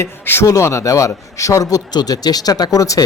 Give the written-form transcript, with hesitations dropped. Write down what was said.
16 আনা দেওয়ার সর্বোচ্চ যে চেষ্টাটা করেছে।